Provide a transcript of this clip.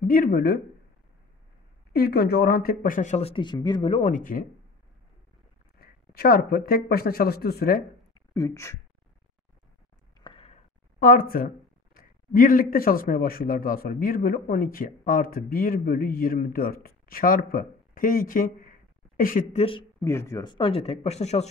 1 bölü ilk önce Orhan tek başına çalıştığı için 1 bölü 12 çarpı tek başına çalıştığı süre 3 artı birlikte çalışmaya başlıyorlar daha sonra. 1 bölü 12 artı 1 bölü 24 çarpı T2 eşittir 1 diyoruz. Önce tek başına çalışıyor.